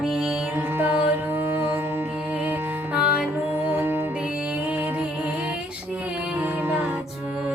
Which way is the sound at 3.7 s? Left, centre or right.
Right.